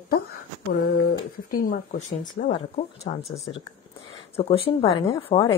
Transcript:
ஒரு 15 mark கொஷின்ஸில் வரக்கும் chances இருக்குது. So question பாருங்கள். ஃபார்